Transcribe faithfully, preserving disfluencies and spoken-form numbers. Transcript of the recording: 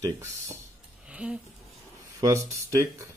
Sticks. First stick.